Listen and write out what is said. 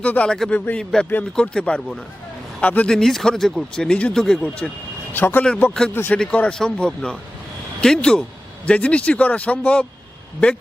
তো এলাকা ব্যাপী আমি করতে পারবো না। আপনাদের নিজ খরচে করছেন, নিজ উদ্যোগে করছেন, সকলের পক্ষে তো সেটি করা সম্ভব নয়। কিন্তু যে জিনিসটি করা সম্ভব, ব্যক্তি।